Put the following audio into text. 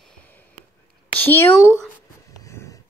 Q.